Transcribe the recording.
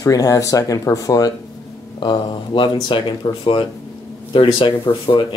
3.5 second per foot, 11 second per foot, 30 second per foot,